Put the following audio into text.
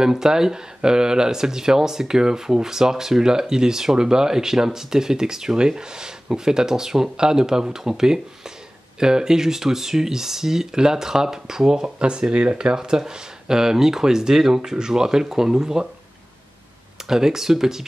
Même taille. La seule différence, c'est qu'il faut savoir que celui-là, il est sur le bas et qu'il a un petit effet texturé. Donc faites attention à ne pas vous tromper. Et juste au-dessus, ici, la trappe pour insérer la carte micro SD. Donc je vous rappelle qu'on ouvre avec ce petit